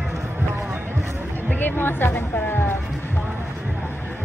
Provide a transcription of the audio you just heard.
Bigay mo nga sa akin para.